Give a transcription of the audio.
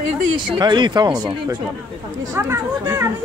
Evde yeşillik Ha iyi, tamam o zaman. Peki. Yeşilliğim çok.